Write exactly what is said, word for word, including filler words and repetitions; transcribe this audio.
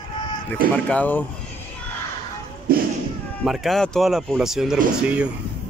Dejó marcado, marcada toda la población de Hermosillo.